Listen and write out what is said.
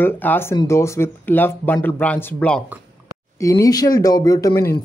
As in those with left bundle branch block. Initial dobutamine